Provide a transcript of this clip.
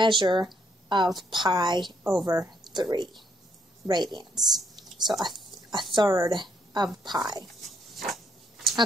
Measure of pi over 3 radians. So a third of pi.